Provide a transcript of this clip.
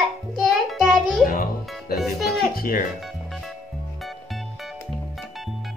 There, Daddy. No, Daddy put it here.